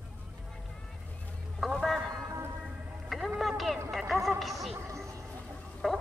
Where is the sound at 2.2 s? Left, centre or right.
Right.